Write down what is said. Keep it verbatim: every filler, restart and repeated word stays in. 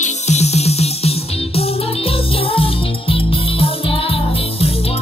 Roller coaster.